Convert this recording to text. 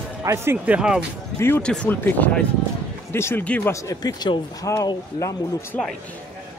I think they have beautiful picture. This will give us a picture of how Lamu looks like.